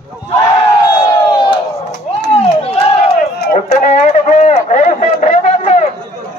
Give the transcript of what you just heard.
ಉತ್ತಮವಾದ ಬ್ಲಾಕ್ ರೋಷನ್ ರೇವಣ್ಣ.